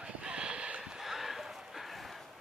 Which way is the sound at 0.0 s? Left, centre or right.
Right.